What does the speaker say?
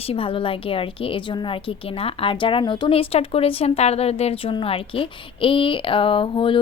ভালো লাগে আর কি, এজন্য আর কি কেনা। আর যারা নতুন স্টার্ট করেছেন তাদের জন্য আর কি এই হলুদ।